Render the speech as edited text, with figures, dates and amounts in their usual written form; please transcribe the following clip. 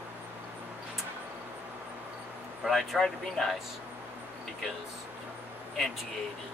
But I tried to be nice because, you know, NT8 is